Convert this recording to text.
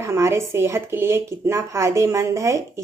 हमारे सेहत के लिए कितना फायदेमंद है।